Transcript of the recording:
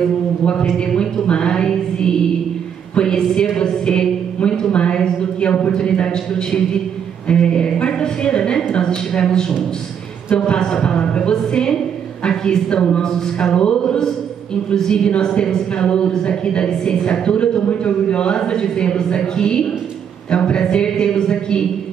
Eu vou aprender muito mais e conhecer você muito mais do que a oportunidade que eu tive quarta-feira, né, que nós estivemos juntos. Então, passo a palavra a você. Aqui estão nossos calouros, inclusive nós temos calouros aqui da licenciatura, estou muito orgulhosa de vê-los aqui, é um prazer tê-los aqui.